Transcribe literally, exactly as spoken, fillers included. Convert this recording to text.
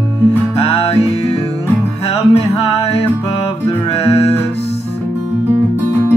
How you held me high above the rest.